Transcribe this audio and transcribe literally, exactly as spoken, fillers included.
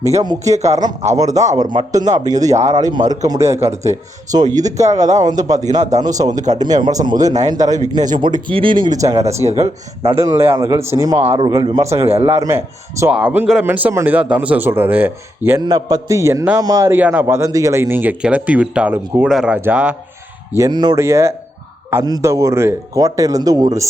மிக முக்கிய காரணம் அவர் தான், அவர் மட்டும்தான் அப்படிங்கிறது யாராலையும் மறுக்க முடியாத கருத்து. ஸோ இதுக்காக தான் வந்து பார்த்தீங்கன்னா தனுஷை வந்து கடுமையாக விமர்சனம் போது நயன்தாரா விக்னேஷையும் போட்டு கீழே கிழிச்சாங்க ரசிகர்கள், நடுநிலையாளர்கள், சினிமா ஆர்வலர்கள், விமர்சகர்கள் எல்லாருமே. ஸோ அவங்கள மென்ஷன் பண்ணி தான் தனுஷை சொல்கிறாரு, என்னை பற்றி என்ன மாதிரியான வதந்திகளை நீங்கள் கிளப்பி விட்டாலும் கூட ராஜா, என்னுடைய அந்த ஒரு கோட்டையிலேருந்து ஒரு